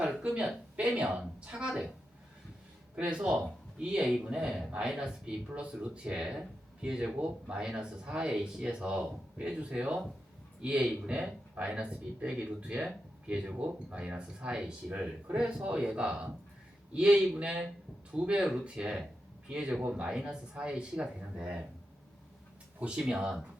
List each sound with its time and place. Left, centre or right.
0.2 s speech: centre
2.9 s speech: centre
22.8 s speech: centre